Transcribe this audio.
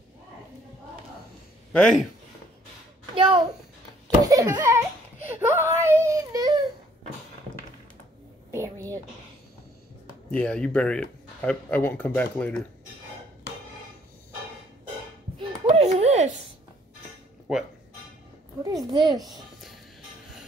Hey! No! Get it back! Hide! Bury it. Yeah, you bury it. I won't come back later. What is this? What? What is this?